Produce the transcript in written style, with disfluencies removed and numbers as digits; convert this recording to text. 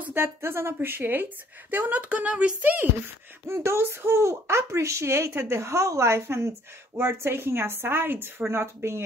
That doesn't appreciate, they are not gonna receive. Those who appreciated the whole life and were taken aside for not being